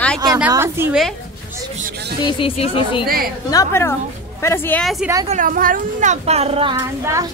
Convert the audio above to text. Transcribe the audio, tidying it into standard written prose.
Hay que andar así, ¿ve? Sí. No, pero si llega a decir algo, le vamos a dar una parranda.